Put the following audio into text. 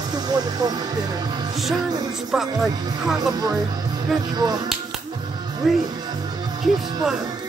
The wonderful for dinner. Shine in the spotlight, Carla Bray. Thank you all. Please keep smiling.